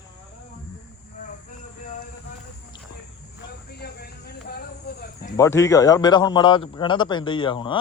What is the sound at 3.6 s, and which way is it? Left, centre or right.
Cricket, left.